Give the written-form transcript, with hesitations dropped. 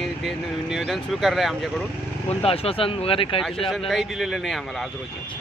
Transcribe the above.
ते निवेदन स्वीकारलं आहे आमच्याकडून. कोणतं आश्वासन वगैरे काही दिलं? आश्वासन काही दिलेलं नाही आम्हाला आज रोजी.